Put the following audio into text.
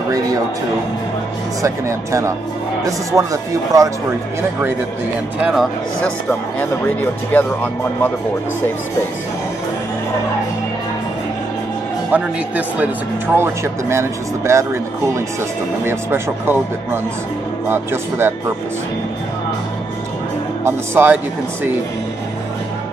Radio to the second antenna. This is one of the few products where we've integrated the antenna system and the radio together on one motherboard to save space. Underneath this lid is a controller chip that manages the battery and the cooling system, and we have special code that runs just for that purpose. On the side you can see